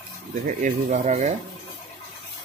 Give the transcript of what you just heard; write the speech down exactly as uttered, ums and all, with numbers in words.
देखिए ये भी बाहर आ गया।